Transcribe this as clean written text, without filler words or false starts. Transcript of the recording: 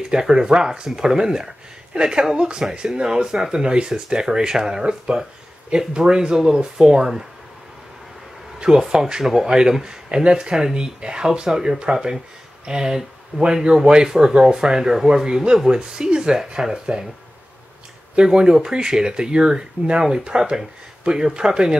Decorative rocks and put them in there. And it kind of looks nice. And no, it's not the nicest decoration on earth, but it brings a little form to a functionable item, and that's kind of neat. It helps out your prepping, and when your wife or girlfriend or whoever you live with sees that kind of thing, they're going to appreciate it, that you're not only prepping, but you're prepping.